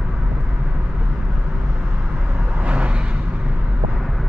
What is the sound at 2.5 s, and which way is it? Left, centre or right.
Vehicle, right.